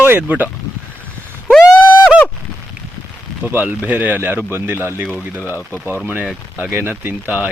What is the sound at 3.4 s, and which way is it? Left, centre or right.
Speech, right.